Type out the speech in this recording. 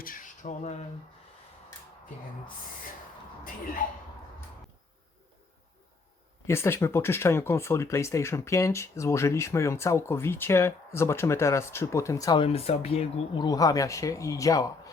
Wyczyszczone, więc tyle. Jesteśmy po czyszczeniu konsoli PlayStation 5, złożyliśmy ją całkowicie. Zobaczymy teraz, czy po tym całym zabiegu uruchamia się i działa.